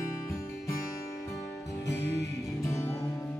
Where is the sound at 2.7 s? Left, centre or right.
Left.